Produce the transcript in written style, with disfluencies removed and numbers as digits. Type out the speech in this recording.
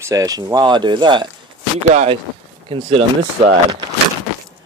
Session. While I do that, you guys can sit on this side.